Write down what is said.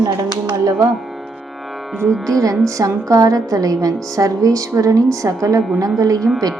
அடங்கும் அல்லவா? ருத்திரன் சங்காரத் தலைவன். சர்வேஸ்வரனின் சகல குணங்களையும் பெற்றவன்.